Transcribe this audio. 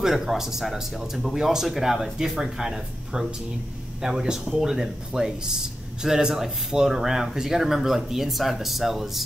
It across the cytoskeleton, but we also could have a different kind of protein that would just hold it in place so that it doesn't like float around. Because you got to remember, like, the inside of the cell is